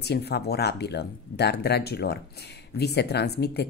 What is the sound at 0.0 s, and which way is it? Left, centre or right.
Speech, left.